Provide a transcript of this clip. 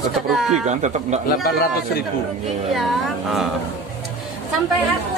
Tetap rugi kan, tetap nggak 800.000. Iya. Sampai aku.